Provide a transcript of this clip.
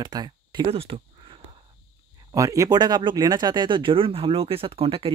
करता है। ठीक है दोस्तों, और ये प्रोडक्ट आप लोग लेना चाहते हैं तो ज़रूर हम लोगों के साथ कॉन्टैक्ट करिए।